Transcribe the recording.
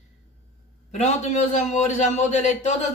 Pronto, meus amores, já modelei todas.